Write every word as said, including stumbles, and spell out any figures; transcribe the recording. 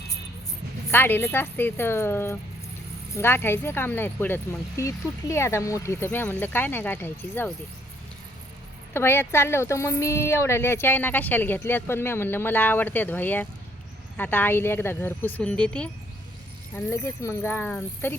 काढेलच असते तर गाठायचं काम नाही पडत. मग ती तुटली आता मोठी, तर मी म्हणलं काय नाही गाठायची, जाऊ दे. तर भैया चाललं होतं, मग मी एवढ्या चायना कशाला घेतल्यात, पण मी म्हणलं मला आवडत्यात भैया. आता आईला एकदा घर पुसून देते आणि लगेच मग तरी.